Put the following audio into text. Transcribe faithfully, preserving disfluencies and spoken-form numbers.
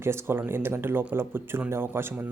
చేసుకోవాలండి, ఎందుకంటే లోపల పుచ్చులు ఉండే అవకాశం ఉంది.